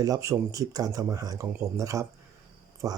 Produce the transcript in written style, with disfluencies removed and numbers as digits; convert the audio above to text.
รับชมคลิปการทำอาหารของผมนะครับ ฝาก